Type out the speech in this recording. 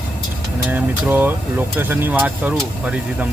અને મિત્રો, લોકેશનની વાત કરું ફરીથી તમને.